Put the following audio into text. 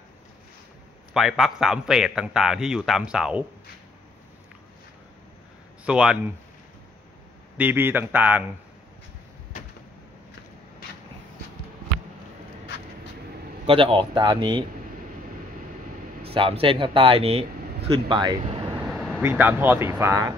ไฟปลั๊ก3เฟสต่างๆที่อยู่ตามเสา ส่วน DB ต่างๆ ก็จะออกตามนี้ 3 เส้นข้างใต้นี้ขึ้นไป วิ่งตามท่อสีฟ้า